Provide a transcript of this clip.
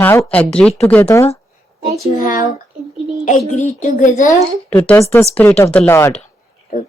Have agreed together That you have agreed together to test the Spirit of the Lord. To